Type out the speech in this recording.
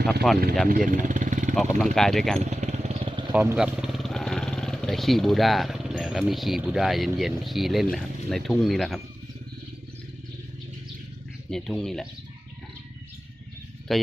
พักผ่อนยามเย็นนะออกกำลังกายด้วยกัน พร้อมกับ ได้ขี่บูด้าเนี่ยก็มีขี่บูด้าเย็นๆขี่เล่นนะครับ ในทุ่งนี้แหละครับ ในทุ่งนี้แหละ